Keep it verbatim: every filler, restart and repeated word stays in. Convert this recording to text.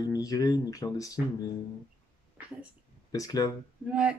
Immigrée ni clandestine, mais Presque. esclave. Ouais.